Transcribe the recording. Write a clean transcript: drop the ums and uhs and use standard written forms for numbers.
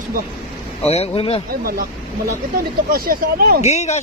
Ba? Oh, yan, kunin mo na. Ay, malaki to. Dito kasi sa ano. Ging,